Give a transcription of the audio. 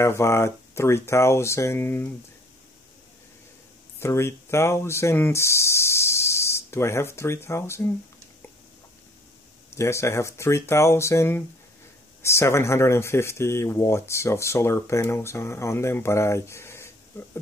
Have 3,000, do I have 3,000? Yes, I have 3,750 watts of solar panels on them, but I